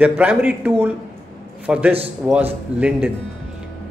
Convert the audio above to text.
Their primary tool for this was linden.